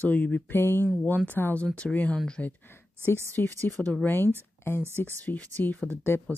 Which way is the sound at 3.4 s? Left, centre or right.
Left.